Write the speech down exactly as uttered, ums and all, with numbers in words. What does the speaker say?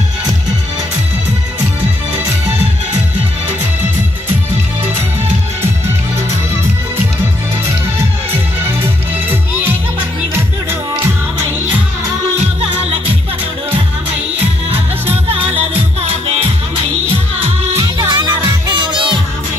ఏకపత్ని వ్రతుడు రామయ్య, లోకాల కధిపతుడు రామయ్య, శోకాలను కాపే రామయ్య, నారాయణుడు.